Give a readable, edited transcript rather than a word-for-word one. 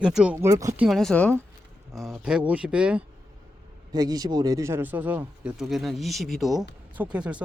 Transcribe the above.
이쪽을 커팅을 해서 150에 125 레듀샤를 써서 이쪽에는 22도 소켓을 써.